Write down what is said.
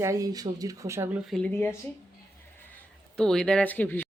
যাই, এই সবজির খোসাগুলো ফেলে দিয়ে আসি। তো ওয়েদার আজকে ভীষণ।